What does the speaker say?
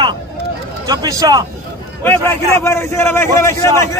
2400।